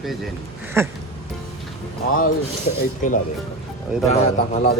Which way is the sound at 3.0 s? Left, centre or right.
Left.